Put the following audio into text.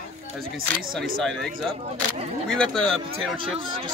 As you can see, sunny side eggs up. We let the potato chips just